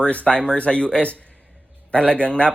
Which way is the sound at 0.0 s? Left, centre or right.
Left.